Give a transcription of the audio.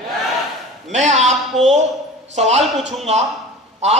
मैं आपको सवाल पूछूंगा। आप।